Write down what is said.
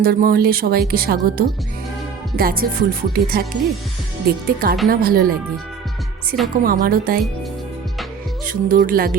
অন্দরমহলে সবাইকে স্বাগত। গাছে ফুল ফুটে থাকলে দেখতে কার না ভালো লাগে, সেরকম আমারও তাই সুন্দর লাগলো।